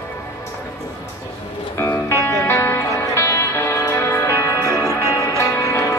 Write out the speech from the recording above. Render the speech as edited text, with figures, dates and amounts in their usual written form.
(no speech)